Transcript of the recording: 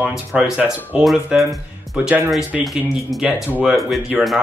Time to process all of them, but generally speaking, you can get to work with your